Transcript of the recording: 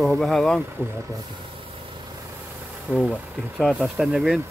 Tuohon vähän lankkuja tuolta ruuvattiin, että saataisiin tänne.